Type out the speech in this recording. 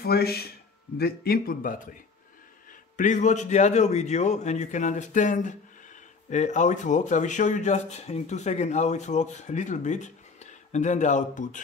Fresh the input battery. Please watch the other video and you can understand how it works. I will show you just in 2 seconds how it works a little bit, and then the output.